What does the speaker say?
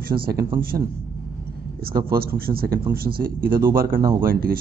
Second function, इसका first function second function से इधर दो बार करना होगा इंटीग्रेशन।